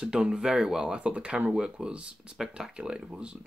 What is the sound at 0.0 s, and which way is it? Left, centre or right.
Speech, right.